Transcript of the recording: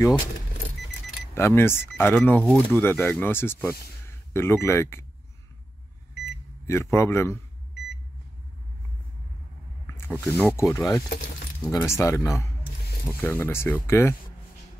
That means I don't know who do the diagnosis, but it looked like your problem. Okay, no code, right? I'm gonna start it now. Okay, I'm gonna say okay.